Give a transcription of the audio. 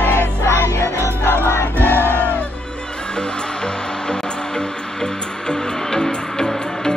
Sen yanımda vardın.